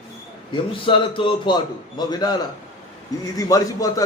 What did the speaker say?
హింసలతో పాటు మా వినాల, ఇది మర్చిపోతారు.